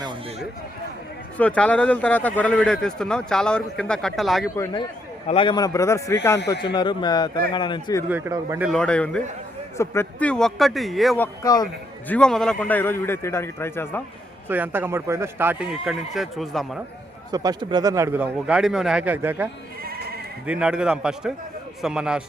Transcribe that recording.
ఉంది ఇది. సో చాలా రోజుల తర్వాత గొర్రెల వీడియో తీస్తున్నాం. చాలా వరకు కింద కట్టలు ఆగిపోయినాయి. అలాగే మన బ్రదర్ శ్రీకాంత్ వచ్చిన్నారు తెలంగాణ నుంచి. ఇదిగో ఇక్కడ ఒక బండి లోడ్ అయి ఉంది. సో ప్రతి ఒక్కటి ఏ ఒక్క జీవం వదలకుండా ఈరోజు వీడియో తీయడానికి ట్రై చేద్దాం. సో ఎంత కమ్మడిపోయిందో స్టార్టింగ్ ఇక్కడి నుంచే చూద్దాం మనం. సో ఫస్ట్ బ్రదర్ని అడుగుదాం. ఓ గాడి మేము హ్యాక్ దాకా దీన్ని అడుగుదాం ఫస్ట్. సో మన.